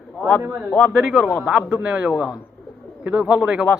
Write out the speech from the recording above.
ও আর দেরি করবো না, ধাপ ধুপ নেমে যাবো এখন। কিন্তু ফলো রেখে বাস।